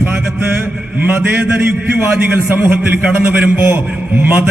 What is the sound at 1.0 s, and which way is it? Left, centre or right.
A man's voice, right.